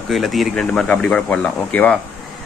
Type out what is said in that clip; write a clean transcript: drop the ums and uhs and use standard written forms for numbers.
இல்லை தியரிக்கு 2 மார்க் அப்படி கூட போடலாம். ஓகேவா?